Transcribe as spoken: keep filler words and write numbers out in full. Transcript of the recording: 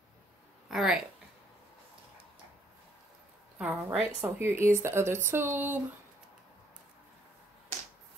All right. All right, so here is the other tube.